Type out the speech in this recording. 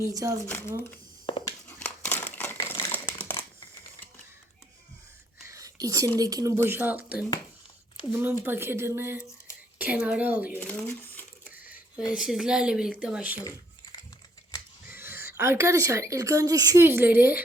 Yiyeceğiz bunu. İçindekini boşalttım. Bunun paketini kenara alıyorum. Ve sizlerle birlikte başlayalım. Arkadaşlar, ilk önce şu yüzleri.